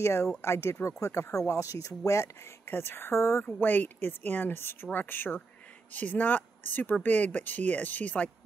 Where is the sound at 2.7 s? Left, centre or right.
Left.